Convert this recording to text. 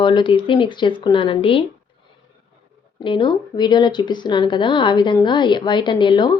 బౌల్లో తీసి మిక్స్ చేసుకున్నానండి. నేను వీడియోలో చూపిస్తున్నాను కదా, ఆ విధంగా white and yellow.